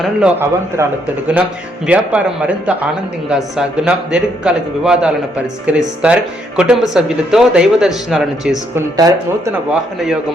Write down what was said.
పనుల్లో అవాంతరాలు తొలగున. వ్యాపారం మరింత ఆనందంగా సాగున. దీర్ఘకాలిక వివాదాలను పరిష్కరిస్తారు. కుటుంబ సభ్యులతో దైవ దర్శనాలను చేసుకుంటారు. నూతన వాహన యోగం.